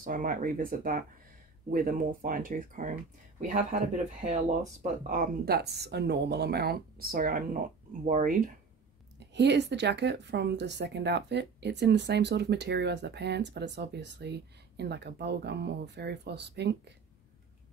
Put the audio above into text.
So I might revisit that with a more fine-tooth comb. We have had a bit of hair loss, but that's a normal amount, so I'm not worried. Here is the jacket from the second outfit. It's in the same sort of material as the pants, but it's obviously in like a bubblegum or fairy floss pink.